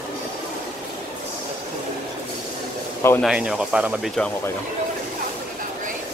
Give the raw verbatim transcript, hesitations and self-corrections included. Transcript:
Paunahin niyo ako para mabidyoan ko kayo.